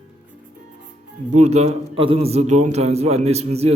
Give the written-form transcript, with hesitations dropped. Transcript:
Burada adınızı, doğum tarihinizi ve anne isminizi